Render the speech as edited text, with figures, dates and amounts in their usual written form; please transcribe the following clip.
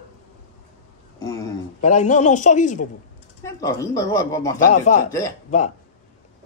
Peraí, não, não, sorriso, vovô. Eu tô rindo, eu vou mostrar Vá, vá, vá.